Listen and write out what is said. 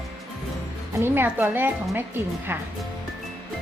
อันนี้แมวตัวแรกของแม่กิ่งค่ะ